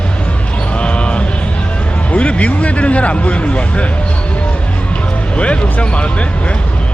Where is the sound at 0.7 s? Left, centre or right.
Left.